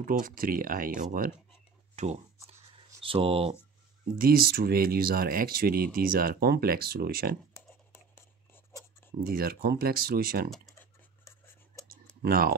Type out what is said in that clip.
Of 3i over 2. So these two values are actually, these are complex solution. These are complex solution. Now.